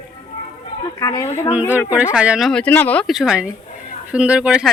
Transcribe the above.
সুন্দর করে সাজানো হয়েছে। না বাবা, কিছু হয়নি। সুন্দর করে।